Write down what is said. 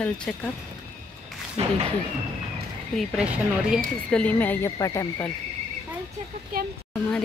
Health checkup देखिए preparation हो रही है। इस गली में Ayyappa temple. Health checkup camp. हमारे।